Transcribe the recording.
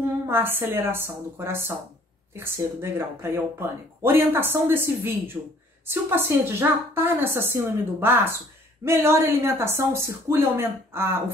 Uma aceleração do coração. Terceiro degrau para ir ao pânico. Orientação desse vídeo. Se o paciente já está nessa síndrome do baço, melhore a alimentação, circule o